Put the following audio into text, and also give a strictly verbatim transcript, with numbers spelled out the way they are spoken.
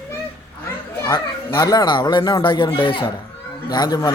ആ, നല്ലതാടാ, അവളെന്നാ ഉണ്ടാക്കിയാലും ടേസ്റ്റാടാ. ഞാൻ ചുമ്മാ.